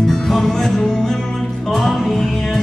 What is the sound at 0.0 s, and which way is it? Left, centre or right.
Music, centre.